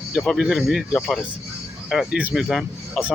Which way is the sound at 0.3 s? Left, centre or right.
Centre.